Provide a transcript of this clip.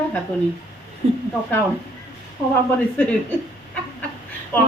อค่ะตัวนี้ 99 เพราะว่าบ่ได้ซื้อ ออก